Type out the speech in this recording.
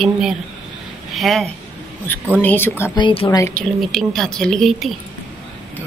में है उसको नहीं सुखा पाई, थोड़ा एक्चुअली मीटिंग था, चली गई थी। तो।